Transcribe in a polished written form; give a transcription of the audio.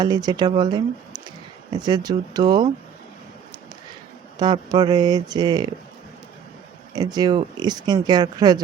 যেটা বলে, এই যে জুতো, তারপরে যে স্কিন কেয়ার করার।